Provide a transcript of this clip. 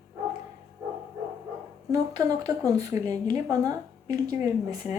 Nokta nokta konusuyla ilgili bana bilgi verilmesine.